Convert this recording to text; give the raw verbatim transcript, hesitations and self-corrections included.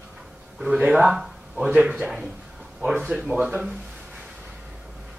그리고 내가 어제 그제 아니 어렸을 때 먹었던.